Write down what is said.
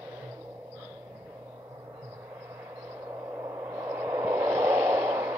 (no speech)